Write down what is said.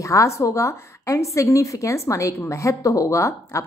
इतिहास होगा, and significance माने एक महत्व होगा। आप।